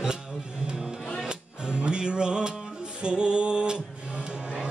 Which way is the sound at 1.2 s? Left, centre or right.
Right.